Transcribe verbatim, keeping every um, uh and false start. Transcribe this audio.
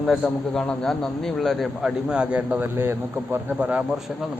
നമുക്ക് കാണാം. ഞാൻ നന്ദിയുള്ളവരെ അടിമയാകേണ്ടതല്ലേ എന്നൊക്കെ പറഞ്ഞ പരാമർശങ്ങൾ.